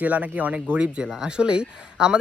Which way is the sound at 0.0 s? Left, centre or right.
Right.